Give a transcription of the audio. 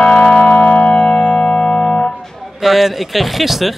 En ik kreeg gisteren